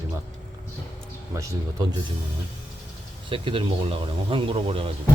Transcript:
막 맛있는 거 던져주면은 새끼들이 먹으려고 그러면 확 물어버려가지고.